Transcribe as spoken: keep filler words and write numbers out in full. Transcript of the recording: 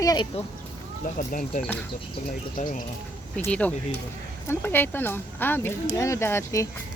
Kaya ito? Lakad lang tayo ikot. Pag naikot tayo, mga Hihilo. hihilo. Ano kaya ito, no? Ah, big, ano dati.